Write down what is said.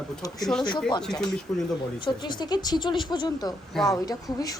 1650। 46 পর্যন্ত বডি। 36 থেকে 46 পর্যন্ত। ওয়াও, এটা খুবই।